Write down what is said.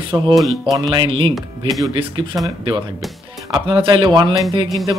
সহ online link video ডিসক্রিপশনে দেওয়া থাকবে। আপনারা চাইলে অনলাইন থেকে কিনতে।